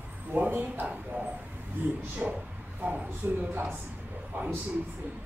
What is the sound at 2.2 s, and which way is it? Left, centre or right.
Speech, centre.